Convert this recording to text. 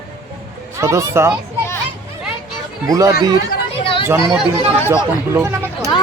সদস্যা বুলাদির জন্মদিন উদযাপন হলো।